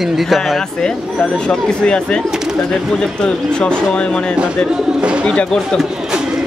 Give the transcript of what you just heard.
দিতে হয়? আছে, তাদের সব কিছুই আছে, তাদের পর্যাপ্ত সবসময় মানে তাদের এটা করতে হয়।